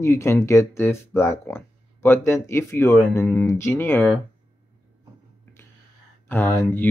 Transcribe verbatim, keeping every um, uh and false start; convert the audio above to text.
You can get this black one. But then if you're an engineer and you